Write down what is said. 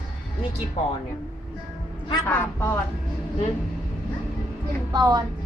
นี่กี่ปอนด์เนี่ย 5 ปอนด์ ปอนด์ หืม 1 ปอนด์